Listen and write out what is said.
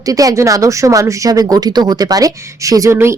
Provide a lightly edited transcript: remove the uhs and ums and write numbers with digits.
একজন আদর্শ মানুষ হিসাবে গঠিত হতে পারে, সেজন্যই।